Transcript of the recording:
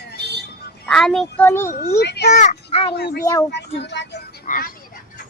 આ મિત્રોની એક આરી બે ઉપરી.